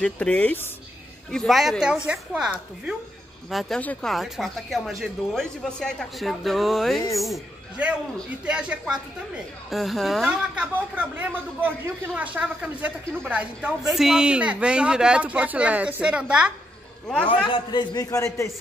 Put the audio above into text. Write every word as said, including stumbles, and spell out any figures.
G três e vai até o G quatro, viu? Vai até o G quatro. G quatro. Aqui é uma G dois e você aí tá com G dois. G um. G um. E tem a G quatro também. Uhum. Então acabou o problema do gordinho que não achava a camiseta aqui no Brás. Então vem Sim, pro Outlet. Vem direto pro Outlet. Terceiro andar. Loja, Loja três mil e quarenta e